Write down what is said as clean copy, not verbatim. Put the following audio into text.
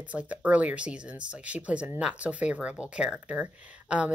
It's like the earlier seasons, like she plays a not so favorable character.